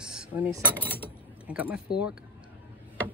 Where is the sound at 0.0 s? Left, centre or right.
Centre.